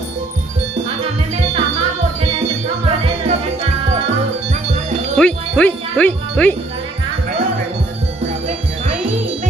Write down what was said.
มาค่ะแม่ๆสามารถโหวตคะแนนกันเข้ามาได้เลยนะคะ เฮ้ยเฮ้ยเฮ้ยเฮ้ย นะคะ ไม่ไม่